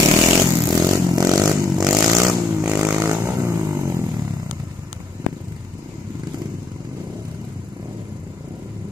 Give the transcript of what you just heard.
(no speech)